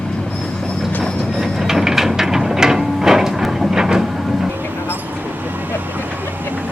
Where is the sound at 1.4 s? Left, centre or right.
Centre.